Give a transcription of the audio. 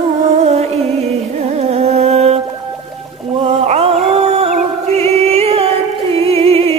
وعافية.